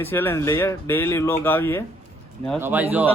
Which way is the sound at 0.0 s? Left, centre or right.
Centre.